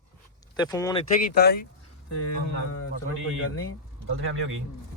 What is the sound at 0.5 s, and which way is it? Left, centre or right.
Speech, centre.